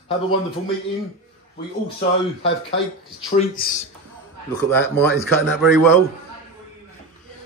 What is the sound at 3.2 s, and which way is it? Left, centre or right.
Speech, left.